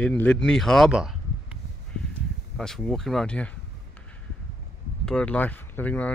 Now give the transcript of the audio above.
In Lydney Harbour. Nice walking around here. Bird life living around.